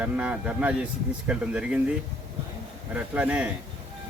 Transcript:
ధర్నా చేసి తీసుకెళ్ళడం జరిగింది. మరి అట్లానే.